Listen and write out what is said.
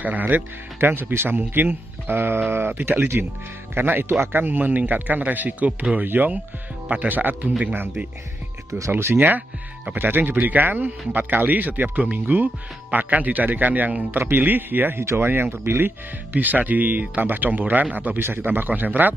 Karang arit dan sebisa mungkin tidak licin, karena itu akan meningkatkan resiko broyong pada saat bunting nanti. Itu solusinya. Obat cacing diberikan 4 kali setiap 2 minggu. Pakan dicarikan yang terpilih ya, hijauannya yang terpilih, bisa ditambah comboran atau bisa ditambah konsentrat.